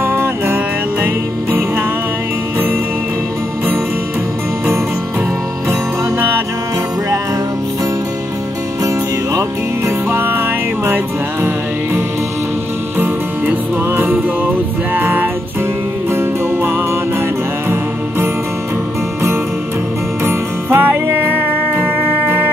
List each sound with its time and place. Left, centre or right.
0.0 s music: right
5.7 s music: right
10.1 s music: right
12.9 s music: right
20.2 s music: right